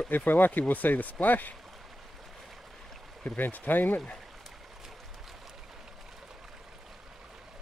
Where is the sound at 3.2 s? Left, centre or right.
Left.